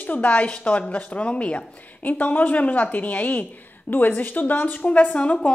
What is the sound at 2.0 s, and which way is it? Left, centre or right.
A woman's voice, left.